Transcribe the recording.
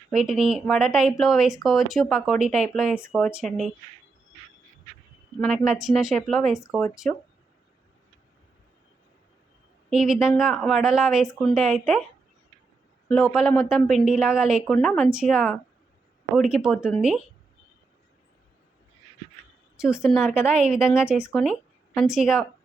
వీటిని వడ టైప్లో వేసుకోవచ్చు, పకోడీ టైప్లో వేసుకోవచ్చు అండి. మనకు నచ్చిన షేప్లో వేసుకోవచ్చు. ఈ విధంగా వడలా వేసుకుంటే అయితే లోపల మొత్తం పిండిలాగా లేకుండా మంచిగా ఉడికిపోతుంది. చూస్తున్నారు కదా, ఈ విధంగా చేసుకొని మంచిగా.